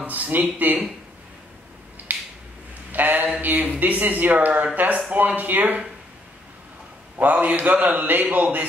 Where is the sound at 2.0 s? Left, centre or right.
Right.